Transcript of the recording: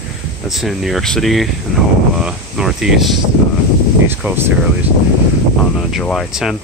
That's in New York City and the whole Northeast, East Coast here at least, on July 10th.